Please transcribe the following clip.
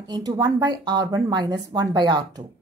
into 1 by R1 minus 1 by R2.